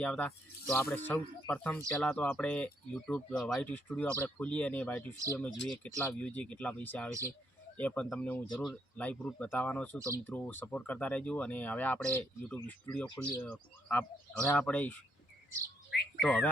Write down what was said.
આવતા. તો આપણે સૌ પ્રથમ પહેલાં તો આપણે YouTube white studio આપણે ખોલીએ અને વ્હાઇટ સ્ટુડિયોમાં જોઈએ કેટલા વ્યૂ છે, કેટલા પૈસા આવે છે, એ પણ તમને હું જરૂર લાઈવ પ્રૂફ બતાવવાનો છું. તો મિત્રો, સપોર્ટ કરતા રહેજો. અને હવે આપણે યુટ્યુબ સ્ટુડિયો ખોલી, હવે આપણે તો હવે.